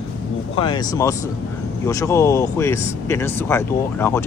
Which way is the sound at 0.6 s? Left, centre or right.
Centre.